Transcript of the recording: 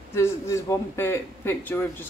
There's one picture we've just